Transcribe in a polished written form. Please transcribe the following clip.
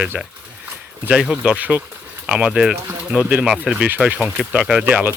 যায়। যাই হোক দর্শক, আমাদের নদীর মাছের বিষয় সংক্ষিপ্ত আকারে যে আলোচনা।